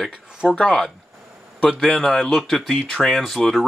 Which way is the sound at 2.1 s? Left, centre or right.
Centre.